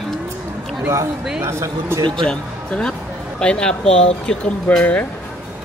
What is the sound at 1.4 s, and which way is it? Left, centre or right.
Speech, right.